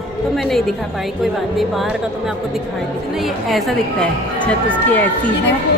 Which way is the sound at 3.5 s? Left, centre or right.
Centre.